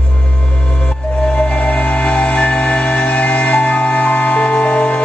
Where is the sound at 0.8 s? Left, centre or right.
Left.